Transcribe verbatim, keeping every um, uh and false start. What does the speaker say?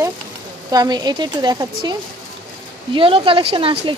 তো আমি এটা একটু দেখাচ্ছি। ইয়েলো কালেকশন আসলে।